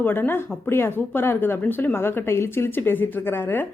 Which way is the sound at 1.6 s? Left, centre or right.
Left.